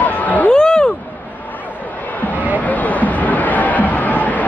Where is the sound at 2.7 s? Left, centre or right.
Left.